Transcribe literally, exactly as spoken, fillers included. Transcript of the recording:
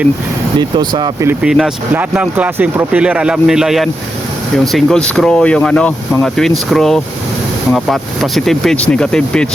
Dito sa Pilipinas. Lahat ng klaseng propeller, alam nila yan. Yung single screw, yung ano, mga twin screw, mga positive pitch, negative pitch.